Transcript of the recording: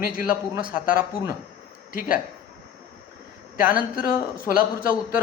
जिल्हा पूर्ण, सातारा पूर्ण, ठीक आहे. त्यानंतर सोलापूरचा उत्तर.